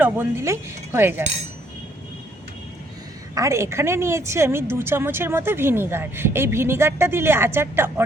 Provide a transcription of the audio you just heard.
লবণ দিলেই হয়ে যাবে। আর এখানে নিয়েছি আমি 2 চামচের মতো ভিনিগার। এই ভিনিগারটা দিলে আচারটা